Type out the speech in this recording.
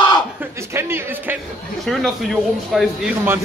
Ich kenn die, ich kenn. Schön, dass du hier rumschreist, Ehrenmann.